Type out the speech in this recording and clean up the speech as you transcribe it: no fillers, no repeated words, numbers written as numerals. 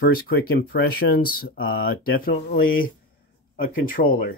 First quick impressions, definitely a controller.